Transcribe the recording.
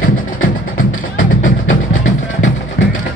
(no speech)